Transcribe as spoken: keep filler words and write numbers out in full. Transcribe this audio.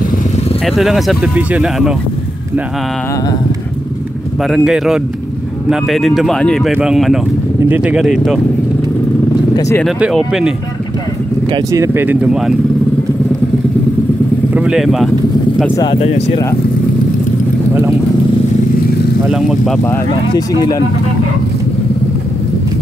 Ito lang ang subdivision na ano, na uh, barangay road na pwedeng dumaan yung iba-ibang ano, hindi taga rito. Kasi ano to, open eh. Kahit sino pwedeng dumaan. Problema, kalsada niya sira. Walang walang magbaba, ano, sisingilan.